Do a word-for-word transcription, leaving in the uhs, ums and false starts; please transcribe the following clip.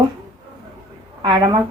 আর আমার।